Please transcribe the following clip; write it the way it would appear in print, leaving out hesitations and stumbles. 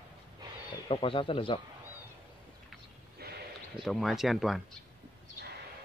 Đấy, góc quan sát rất là rộng. Hệ thống mái che an toàn.